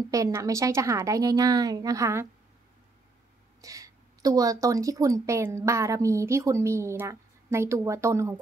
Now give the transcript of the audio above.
เป็นนะไม่ใช่จะหาได้ง่าย ๆนะคะ ตัวตนที่คุณเป็นบารมีที่คุณมีนะในตัวตนของ